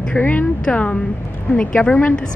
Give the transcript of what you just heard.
Current the government is